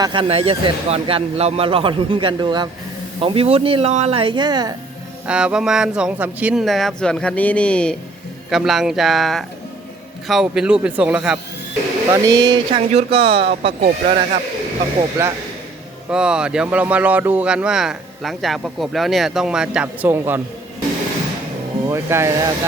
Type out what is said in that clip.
คันไหนจะเสร็จก่อนกัน เรามารอลุ้นกันดูครับ ของพี่วุฒินี่รออะไรแค่ ประมาณ2-3ชิ้นนะครับ ส่วนคันนี้นี่กำลังจะ เข้าเป็นรูปเป็นทรงแล้วครับ ตอนนี้ช่างยุทธก็เอาประกบแล้วนะครับ ประกบแล้ว ก็เดี๋ยวเรามารอดูกันว่าหลังจากประกบแล้วเนี่ยต้องมาจับทรงก่อน โอ้ยใกล้แล้ว